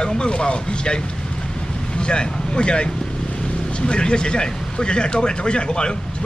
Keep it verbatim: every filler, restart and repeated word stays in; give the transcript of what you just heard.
讲买五百哦，你是来，你是来，过起来，四百就你写啥？过起来，九百十块钱五百了。